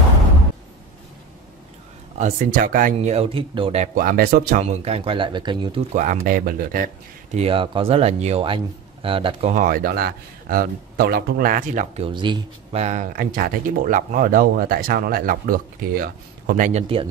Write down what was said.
Xin chào các anh yêu thích đồ đẹp của Ambe Shop, chào mừng các anh quay lại với kênh YouTube của Ambe Bật Lửa Thép. Thì có rất là nhiều anh đặt câu hỏi đó là tẩu lọc thuốc lá thì lọc kiểu gì và anh chả thấy cái bộ lọc nó ở đâu và tại sao nó lại lọc được. Thì hôm nay nhân tiện.